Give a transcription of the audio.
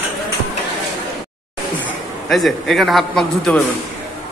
এই যে এখানে হাত পাক ধুতে পারবেন।